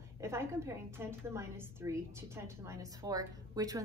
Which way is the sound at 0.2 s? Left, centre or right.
Centre.